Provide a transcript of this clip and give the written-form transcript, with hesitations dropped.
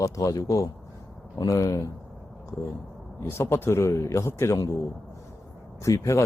같아가지고 오늘 이 서포트를 6개 정도 구입해.